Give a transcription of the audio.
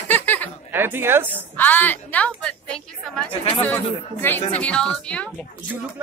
Anything else? No, but thank you so much. It was great to meet all of you. You look.